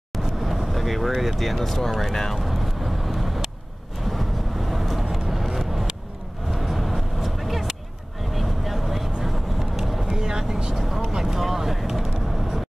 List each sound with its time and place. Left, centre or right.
0.2 s vehicle: centre
0.7 s speech: centre
2.3 s vehicle: centre
10.0 s vehicle: right
10.8 s speech: centre